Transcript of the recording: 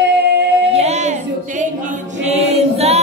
Yes, thank you, Jesus.